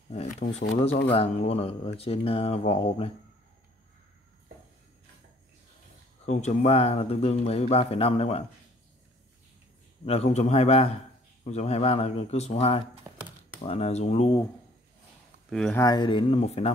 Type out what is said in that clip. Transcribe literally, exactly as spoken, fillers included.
Đấy, thông số rất rõ ràng luôn ở trên vỏ hộp này. không chấm ba là tương đương với ba phẩy năm đấy các bạn. Là không chấm hai ba, không chấm hai ba là cước số hai. Các bạn là dùng lu từ hai đến một phẩy năm.